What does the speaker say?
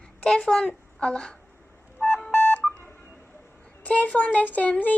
Telefon Allah. Telefon defterimize.